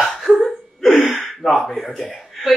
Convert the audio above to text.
Not me, okay. But